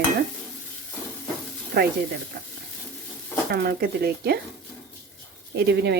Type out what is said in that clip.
ഒന്ന് ഫ്രൈ ചെയ്തെടുക്കാം. നമ്മൾക്കിതിലേക്ക് എരിവിന്.